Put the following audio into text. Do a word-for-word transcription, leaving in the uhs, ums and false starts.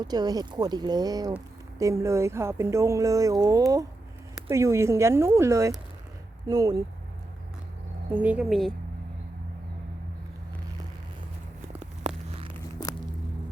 เจอเห็ดขวดอีกแล้ว เต็มเลยค่ะ เป็นดงเลย โอ้ ไปอยู่อยู่ถึงยันนู่นเลย นู่น ตรงนี้ก็มี